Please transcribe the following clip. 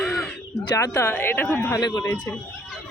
যাতা, এটা খুব ভালো করেছে।